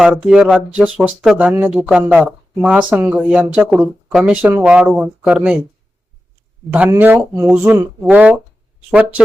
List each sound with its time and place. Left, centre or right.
0.0 s speech: centre
6.7 s speech: centre